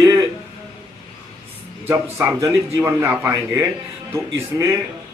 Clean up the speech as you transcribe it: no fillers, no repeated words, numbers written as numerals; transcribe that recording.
ये जब सार्वजनिक जीवन में आ पाएंगे तो इसमें।